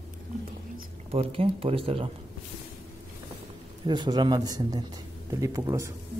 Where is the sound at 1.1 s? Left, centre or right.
Right.